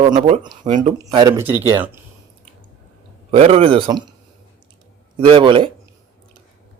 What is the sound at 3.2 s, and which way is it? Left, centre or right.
Speech, right.